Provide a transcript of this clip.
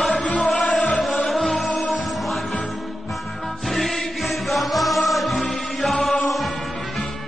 Maju, ayo terus maju, singkirkanlah dia.